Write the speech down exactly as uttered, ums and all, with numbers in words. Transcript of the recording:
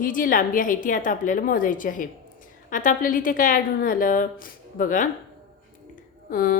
ही जी लांबी आहे ती आता आपल्याला मोजायची आहे. आता आपल्याला इथे काय आढळून आलं बघा.